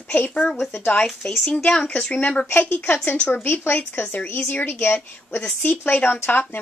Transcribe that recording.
Paper with the die facing down, because remember, Peggy cuts into her B plates because they're easier to get, with a C plate on top. And then